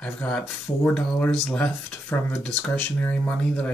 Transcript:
I've got $4 left from the discretionary money that I